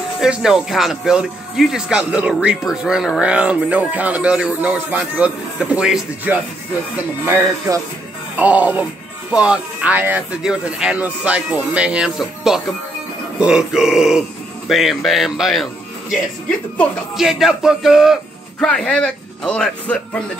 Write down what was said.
There's no accountability. You just got little reapers running around with no accountability, no responsibility. The police, the justice system, America, all of them. Fuck, I have to deal with an endless cycle of mayhem, so fuck them. Fuck them. Bam, bam, bam. Yes, get the fuck up. Get the fuck up. Cry Havoc. I let slip from the